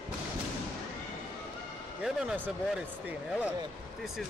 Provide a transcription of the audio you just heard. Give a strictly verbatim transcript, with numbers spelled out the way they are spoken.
Jebeno se borit s tim, jel da? Je. Ti si.